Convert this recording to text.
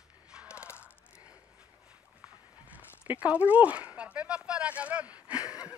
¡Qué cabrón! Parpé más para, cabrón.